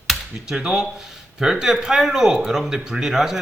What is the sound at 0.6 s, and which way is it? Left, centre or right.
Speech, centre.